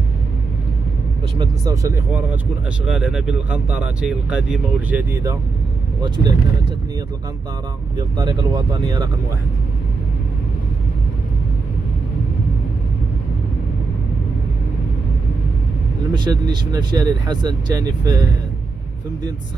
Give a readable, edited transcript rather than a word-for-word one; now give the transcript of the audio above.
باش ما تنساوش الاخوان راه غتكون اشغال هنا بين القنطرتين القديمة والجديده، وغتولي عندنا تثنية القنطرة ديال الطريق الوطنية رقم 1. المشهد اللي شفنا في شارع الحسن الثاني في مدينة.